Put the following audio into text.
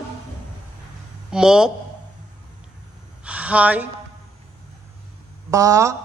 1, 2, 3.